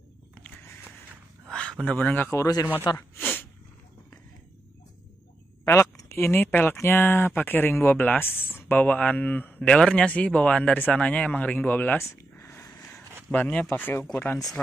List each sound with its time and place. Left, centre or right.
1.5 s a sound: centre
2.0 s speech: left
2.3 s speech: left
2.7 s gasp: left
5.7 s speech: left
9.6 s speech: centre; by 12.0 s left
12.0 s a sound: left
13.3 s speech: left
13.7 s speech: left